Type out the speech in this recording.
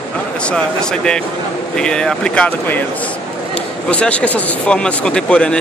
Essa ideia é aplicada com eles. Você acha que essas formas contemporâneas